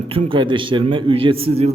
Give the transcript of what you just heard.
Tüm kardeşlerime ücretsiz yıldız